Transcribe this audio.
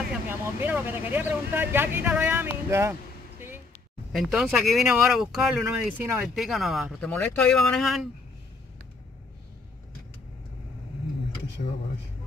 Gracias, mi amor. Mira lo que te quería preguntar. Ya quítalo ya, mi. Ya. Sí. Entonces aquí vine ahora a buscarle una medicina a Bertica Navarro. ¿Te molesto iba a manejar? Este se va, parece.